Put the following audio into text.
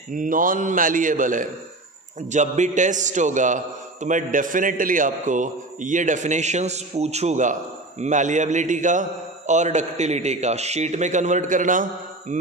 Non malleable है। जब भी टेस्ट होगा तो मैं डेफिनेटली आपको ये डेफिनेशंस पूछूंगा, मैलिएबिलिटी का और डक्टिलिटी का। शीट में कन्वर्ट करना,